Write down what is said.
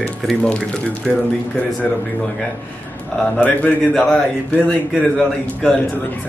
தெரியுமா அப்படின்றது. இது பேர் வந்து இங்க் எரேசர் அப்படின்வாங்க. நிறைய பேருக்கு இது, ஆனால் இது பேர் தான் இங்க் எரேசர், ஆனால் இங்கா அழிச்சதுன்னு.